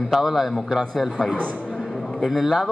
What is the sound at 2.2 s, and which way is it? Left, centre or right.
Speech, centre.